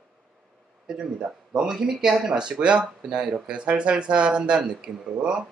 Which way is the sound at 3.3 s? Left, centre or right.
Right.